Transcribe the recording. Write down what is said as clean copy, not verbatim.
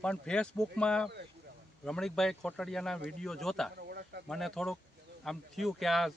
પણ ફેસબુકમાં રમણીકભાઈ કોટડિયાના વિડીયો જોતા મને થોડુંક આમ થયું કે આ